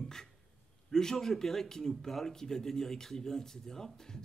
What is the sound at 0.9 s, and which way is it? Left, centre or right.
Speech, centre.